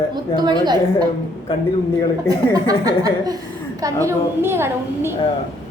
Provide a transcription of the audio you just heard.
മുത്തുമണികൾ. കണ്ണിലുണ്ണികള്. കണ്ണിൽ ഉണ്ണിയാണ്, ഉണ്ണി.